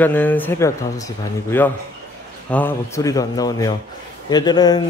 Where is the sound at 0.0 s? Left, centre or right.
Centre.